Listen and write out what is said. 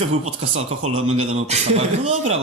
To był podcast o alkoholu, a my gadamy o postawach. No dobra.